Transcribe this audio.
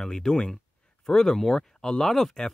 Doing. Furthermore, a lot of